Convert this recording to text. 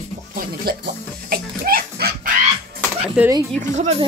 Point and click. What? Hey, Billy, you can come over.